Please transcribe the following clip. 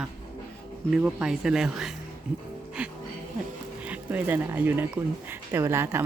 นึกว่าไปซะแล้ว เวทนาอยู่นะคุณ แต่เวลาทำ